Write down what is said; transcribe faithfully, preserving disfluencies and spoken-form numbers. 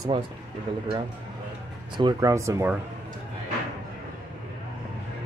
Some more. Let's go look around. Let's go look around some more.